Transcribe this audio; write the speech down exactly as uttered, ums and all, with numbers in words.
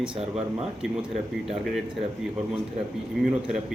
સારવારમાં chemotherapy, targeted therapy, hormone therapy, immunotherapy.